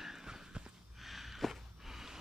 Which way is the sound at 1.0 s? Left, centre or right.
Centre.